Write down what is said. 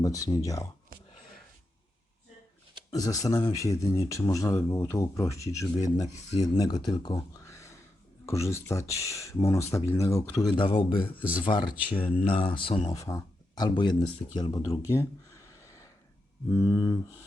Obecnie działa. Zastanawiam się jedynie, czy można by było to uprościć, żeby jednak z jednego tylko korzystać monostabilnego, który dawałby zwarcie na Sonoffa. Albo jedne styki, albo drugie.